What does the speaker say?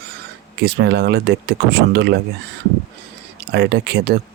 কিশমিশ লাগালে দেখতে খুব সুন্দর লাগে, আর এটা খেতে।